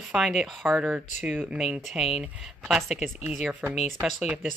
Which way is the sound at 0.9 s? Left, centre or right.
Right.